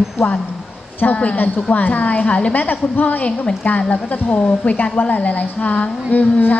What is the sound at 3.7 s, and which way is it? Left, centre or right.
Speech, left.